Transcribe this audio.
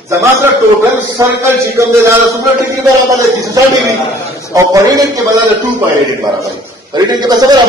زما سره total circle چې کوم دی دا څومره ډیګري برابر دی؟ 360 ډیګري. او په ریډین کې به دا 2 پای ریډین برابر دی. په ریډین کې به څه برابر؟